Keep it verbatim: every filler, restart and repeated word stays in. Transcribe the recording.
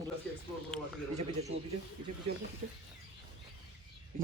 আজকে এক্সপ্লোর করবো বাকি। পিছে পিছে, শুভ, পিছে পিছে পিছে, অল্প পিছে।